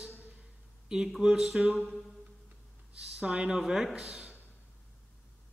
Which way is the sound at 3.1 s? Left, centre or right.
Centre.